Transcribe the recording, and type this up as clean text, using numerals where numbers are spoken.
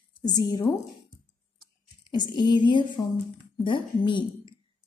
0 is area from the mean.